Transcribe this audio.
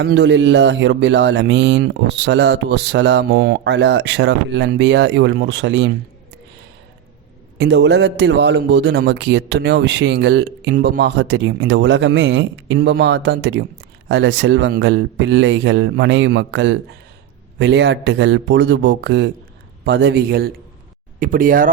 அல்ஹம்துலில்லாஹி ரப்பில் ஆலமீன் வஸ்ஸலாத்து வஸ்ஸலாமு அலா ஷரஃபில் அன்பியா வல் முர்சலீன். இந்த உலகத்தில் வாழும்போது நமக்கு எத்தனையோ விஷயங்கள் இன்பமாக தெரியும். இந்த உலகமே இன்பமாகத்தான் தெரியும். அதில் செல்வங்கள், பிள்ளைகள், மனைவி மக்கள், விளையாட்டுகள், பொழுதுபோக்கு, பதவிகள், இப்படி.